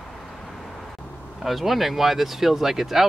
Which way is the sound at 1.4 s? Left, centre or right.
Centre.